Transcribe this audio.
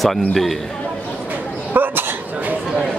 Sunday.